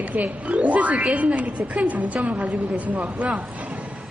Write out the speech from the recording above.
이렇게 웃을 수 있게 해준다는 게 제 큰 장점을 가지고 계신 것 같고요.